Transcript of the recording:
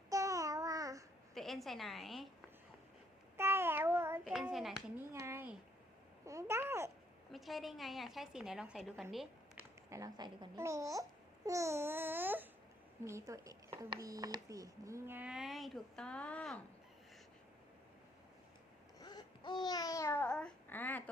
ได้แล้วอ่ะ ตัว N ใส่ไหน ได้แล้ว ตัว N ใส่ไหนใส่นี่ไง ได้ ไม่ใช่ได้ไงอ่ะ ใช่สิไหนลองใส่ดูก่อนดิไหนลองใส่ดูก่อนดิ หมีหมี หมีตัว A ตัว B สิ นี่ไง ถูกต้อง เนี่ย ตัว